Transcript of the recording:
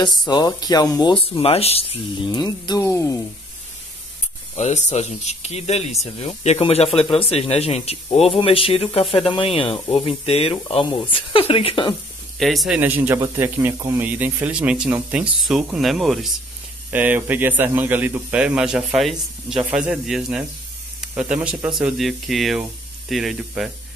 Olha só que almoço mais lindo! Olha só, gente, que delícia, viu? E é como eu já falei pra vocês, né, gente? Ovo mexido, café da manhã. Ovo inteiro, almoço. Brincando. E é isso aí, né, gente? Já botei aqui minha comida. Infelizmente não tem suco, né, amores? É, eu peguei essas mangas ali do pé, mas já faz dias, né? Eu até mostrei pra você o dia que eu tirei do pé.